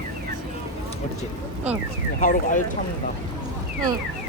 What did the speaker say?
맞지? 응. 하루가 알찬다. 응.